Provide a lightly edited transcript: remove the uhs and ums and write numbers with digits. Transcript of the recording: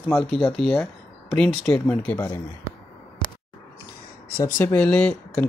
इस्तेमाल की जाती है प्रिंट स्टेटमेंट के बारे में। सबसे पहले।